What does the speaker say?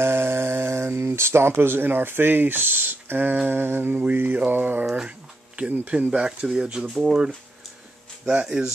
And Stompa's in our face, and we are getting pinned back to the edge of the board. That is